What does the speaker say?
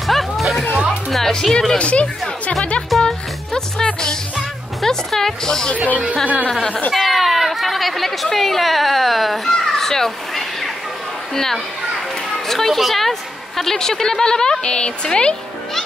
Nou, zie je dat, Luxie? Zeg maar dag dag. Tot straks. Tot straks. Ja, we gaan nog even lekker spelen. Zo. Nou, schoentjes uit. Gaat Luxie ook in de ballenbak? 1, 2.